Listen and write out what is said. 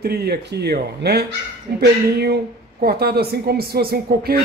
Aqui, ó, né? Um pelinho cortado assim como se fosse um coqueirinho.